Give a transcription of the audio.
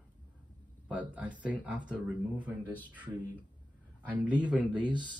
But I think after removing this tree, I'm leaving these.